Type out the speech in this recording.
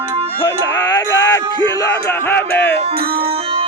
না রাখিল রামে।